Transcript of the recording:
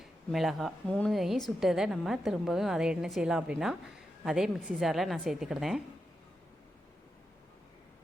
மிளகாய் மூணையும் சுட்டதை நம்ம திரும்பவும் அதை என்ன செய்யலாம் அப்படின்னா அதே மிக்சி ஜாரில் நான் சேர்த்துக்கிட்டேன்.